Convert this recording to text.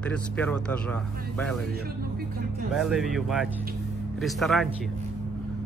31 этажа. Беллевью. Беллевью, мать. Ресторанте.